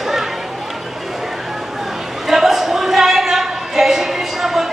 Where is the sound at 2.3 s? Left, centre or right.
Centre.